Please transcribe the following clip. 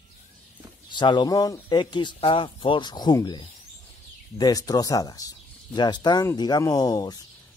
Salomón XA Force Jungle. Destrozadas. Ya están, digamos,